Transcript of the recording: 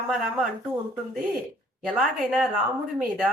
రామ అంటూ ఉంటుంది. ఎలాగైనా రాముడి మీద